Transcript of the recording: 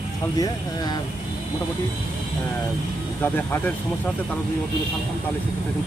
ছাল দিয়ে মোটামুটি যাদের হার্টের সমস্যা আছে তারা যদি অর্জুনের ছাল খান তাহলে সেক্ষেত্রে কিন্তু।